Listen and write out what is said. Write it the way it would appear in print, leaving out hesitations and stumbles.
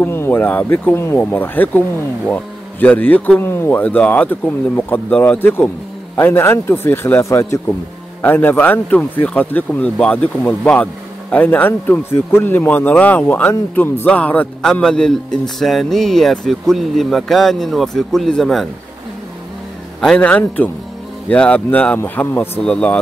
ولعبكم ومرحكم وجريكم وإضاعتكم لمقدراتكم؟ أين أنتم في خلافاتكم؟ أين أنتم في قتلكم لبعضكم البعض؟ أين أنتم في كل ما نراه وأنتم زهرة أمل الإنسانية في كل مكان وفي كل زمان؟ أين أنتم يا أبناء محمد صلى الله عليه